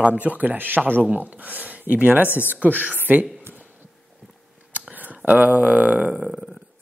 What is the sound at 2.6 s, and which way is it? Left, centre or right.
Speech, right.